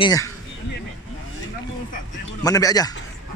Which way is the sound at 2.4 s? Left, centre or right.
Centre.